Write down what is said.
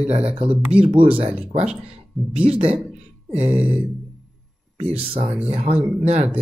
Ile alakalı bir bu özellik var. Bir de bir saniye, hangi, nerede?